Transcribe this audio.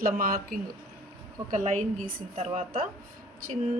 ఇట్లా మార్కింగ్ ఒక లైన్ గీసిన తర్వాత చిన్న.